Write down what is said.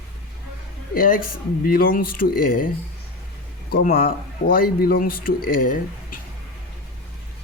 X belongs to A comma Y belongs to A.